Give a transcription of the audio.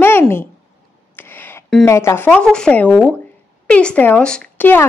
Μετά φόβου Θεού, πίστεως και